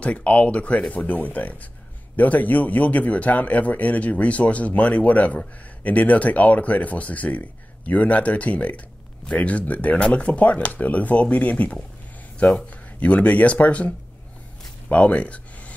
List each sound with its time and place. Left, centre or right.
0.0 s speech: left